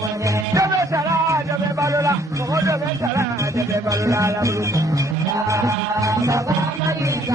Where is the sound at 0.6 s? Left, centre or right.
Right.